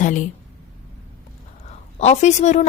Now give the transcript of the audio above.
झाली. ऑफिसवरून.